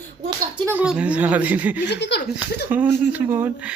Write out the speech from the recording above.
ওগুলো কাটছি না, ওগুলো সারাদিন নিচে কি করো? ফোন।